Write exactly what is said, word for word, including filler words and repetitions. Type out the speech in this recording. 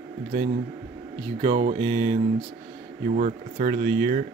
Then you go and you work a third of the year.